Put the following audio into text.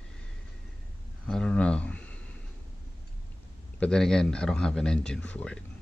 I don't know. But then again, I don't have an engine for it.